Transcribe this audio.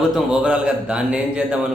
ప్రభుత్వం ఓవరాల్గా దాన్ని ఏం చేద్దాం?